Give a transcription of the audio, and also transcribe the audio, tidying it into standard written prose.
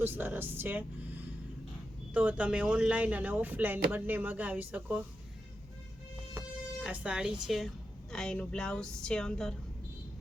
સરસ છે. તો તમે ઓનલાઈન અને ઓફલાઈન બંને મગાવી શકો. આ સાડી છે, આ એનું બ્લાઉઝ છે અંદર.